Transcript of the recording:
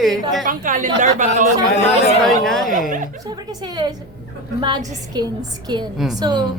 Pang calendar ba to? Calendar nga eh. Siyempre kasi Magiskin skin. So,